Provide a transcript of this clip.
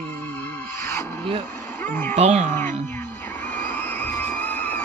Boom.